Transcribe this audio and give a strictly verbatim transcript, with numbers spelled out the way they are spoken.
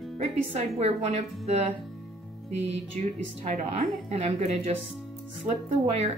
right beside where one of the, the jute is tied on, and I'm gonna just slip the wire.